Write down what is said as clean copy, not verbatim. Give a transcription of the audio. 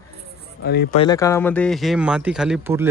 आणि पहिल्या काळामध्ये हे मातीखाली पुरले.